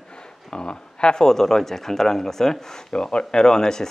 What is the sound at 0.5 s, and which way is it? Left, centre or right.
Speech, left.